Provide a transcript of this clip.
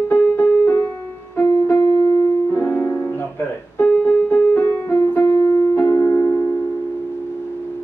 Não, peraí.